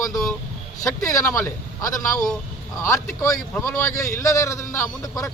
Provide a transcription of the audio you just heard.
ಒಂದು ಶಕ್ತಿ ಇದೆ ನಮ್ಮಲ್ಲಿ. ಆದರೆ ನಾವು ಆರ್ಥಿಕವಾಗಿ ಪ್ರಬಲವಾಗಿ ಇಲ್ಲದೇ ಇರೋದ್ರಿಂದ ಮುಂದಕ್ಕೆ ಬರೋಕ್ಕೆ.